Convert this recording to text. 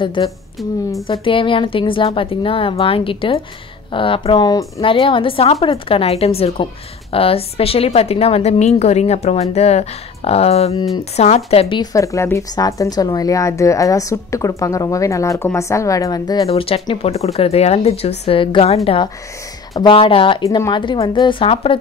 So தேவையான திங்ஸ்லாம் பார்த்திங்கன்னா வாங்கிட்டு அப்புறம் நிறையா வந்து சாப்பிட்றதுக்கான ஐட்டம்ஸ் இருக்கும். ஸ்பெஷலி பார்த்திங்கன்னா வந்து மீன் கோரிங், அப்புறம் வந்து சாத்தை பீஃப் இருக்குல்ல, பீஃப் சாத்தைன்னு சொல்லுவோம் இல்லையா, அது அதான் சுட்டு கொடுப்பாங்க, ரொம்பவே நல்லாயிருக்கும். மசால் வடை வந்து அந்த ஒரு சட்னி போட்டு கொடுக்குறது, இலந்தை ஜூஸு, காண்டா வாடா, இந்த மாதிரி வந்து சாப்பிட்ற.